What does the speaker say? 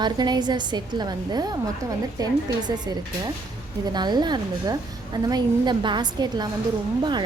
Organiser settle வந்து மொத்தம் வந்து 10 பீசஸ் இருக்குது. இது நல்லா இருந்தது. அந்த மாதிரி இந்த பேஸ்கெட்லாம் வந்து ரொம்ப.